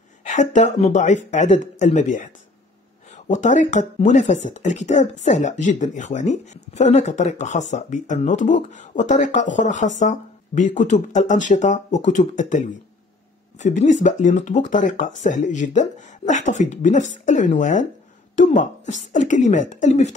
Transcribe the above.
حتى نضاعف عدد المبيعات. وطريقة منافسة الكتاب سهلة جدا إخواني، فهناك طريقة خاصة بال notebook وطريقة أخرى خاصة بكتب الأنشطة وكتب التلوين. فبالنسبة لل notebook طريقة سهلة جدا، نحتفظ بنفس العنوان ثم نفس الكلمات.